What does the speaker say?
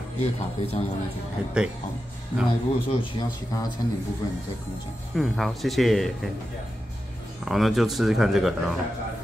一个咖啡酱要那种。哎，对。好，那如果说有需要其他餐点部分，你再跟我讲。嗯，好，谢谢。好，那就吃吃看这个啊。